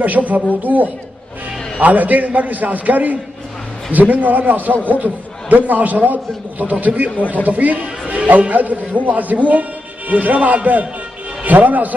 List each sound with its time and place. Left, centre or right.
0.0 s a man's voice: right